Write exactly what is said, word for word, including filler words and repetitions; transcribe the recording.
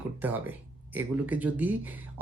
করতে হবে। এগুলোকে যদি।